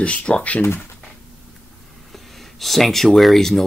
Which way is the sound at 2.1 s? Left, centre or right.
Centre.